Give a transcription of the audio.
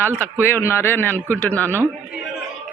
తక్కువే ఉన్నారు అని అనుకుంటున్నాను.